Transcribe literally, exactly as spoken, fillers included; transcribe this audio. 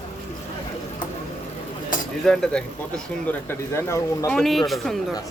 ডিজাইনটা দেখেন কত সুন্দর একটা ডিজাইন, আর ওড়নাতে অনেক সুন্দর।